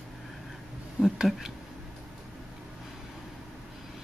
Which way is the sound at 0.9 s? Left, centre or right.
Centre.